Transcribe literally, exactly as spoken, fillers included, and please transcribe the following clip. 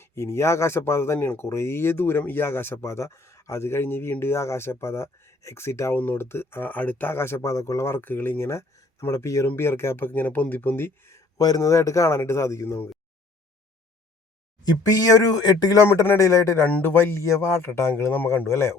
ഇനി ഈ ആകാശപാത തന്നെയാണ് കുറേ ദൂരം ഈ ആകാശപാത. അത് കഴിഞ്ഞ് വീണ്ടും ഈ ആകാശപാത എക്സിറ്റ് ആവുന്നിടത്ത് അടുത്ത ആകാശപാതക്കുള്ള വർക്കുകൾ ഇങ്ങനെ നമ്മുടെ പിയറും പിയർ ക്യാപ്പൊക്കെ ഇങ്ങനെ പൊന്തി പൊന്തി വരുന്നതായിട്ട് കാണാനായിട്ട് സാധിക്കും നമുക്ക്. ഇപ്പം ഈ ഒരു എട്ട് കിലോമീറ്ററിനിടയിലായിട്ട് രണ്ട് വലിയ വാട്ടർ ടാങ്കുകൾ നമ്മൾ കണ്ടു അല്ലേ.